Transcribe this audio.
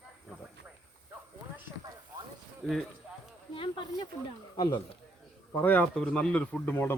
അതെ. ഇനി ഞാൻ പറഞ്ഞ ഫുഡാണ്. അല്ലല്ല, പറയാത്ത ഒരു നല്ലൊരു ഫുഡ് മോളുടെ.